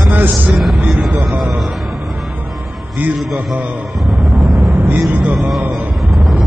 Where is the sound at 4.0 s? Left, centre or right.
Centre.